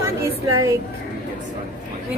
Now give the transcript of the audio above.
One is like.